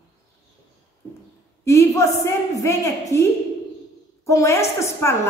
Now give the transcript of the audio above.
E você vem aqui com estas palavras.